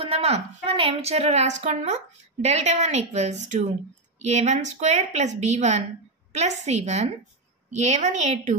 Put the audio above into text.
ఉందమ్మా. వన్ ఏమిచ్చారో రాసుకోండి. Delta one equals to a one square plus b one plus c one, a one a two.